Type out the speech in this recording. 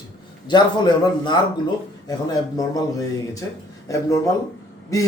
যার ফলে ওনার নার্ভগুলো এখন অ্যাবনর্মাল হয়ে গেছে, অ্যাবনর্মাল।